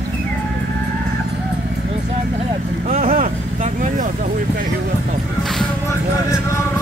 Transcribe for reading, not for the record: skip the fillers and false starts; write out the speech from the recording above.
Ага, так, ну я загуй.